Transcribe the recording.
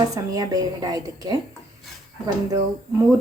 ಸಮಯ ಬೇಡ ಇದಕ್ಕೆ. ಒಂದು 3.